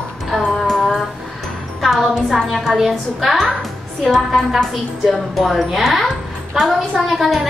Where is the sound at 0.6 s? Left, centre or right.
Centre.